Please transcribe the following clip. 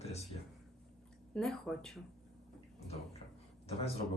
Є. Не хочу. Добре. Давай зробимо.